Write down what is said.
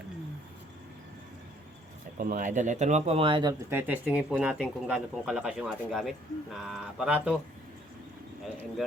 Ito po mga idol. Ito naman po mga idol, testingin po natin kung gaano pong kalakas yung ating gamit na aparato.